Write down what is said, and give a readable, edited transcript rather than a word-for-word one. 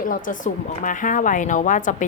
เราจะสุ่มออกมา 5 ใบเนาะว่าจะเป็น